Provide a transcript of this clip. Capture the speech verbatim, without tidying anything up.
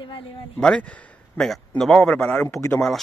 Vale, vale. ¿Vale? Venga, nos vamos a preparar un poquito más la